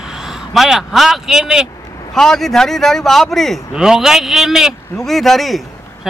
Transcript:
मैं हाँ कीनी। हाँ की थारी, थारी बाप री। लुगाई कीनी। लुगाई थारी।